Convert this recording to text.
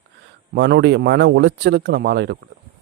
மன உளைச்சலுக்கு நம்ம ஆளாகிடக்கூடாது.